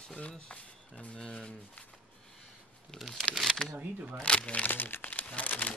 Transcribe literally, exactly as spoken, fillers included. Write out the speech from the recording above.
This is, and then this is. You know, he divided that whole property.